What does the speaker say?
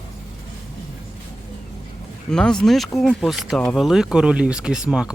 На знижку поставили королівський смак.